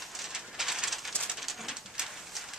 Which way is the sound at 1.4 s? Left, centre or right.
Centre.